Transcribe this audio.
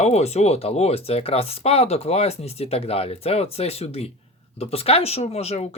Ось, от, ось, це якраз спадок, власність і так далі. Це оце сюди. Допускаю, що може.